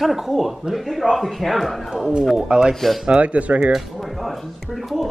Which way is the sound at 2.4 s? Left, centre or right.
Right.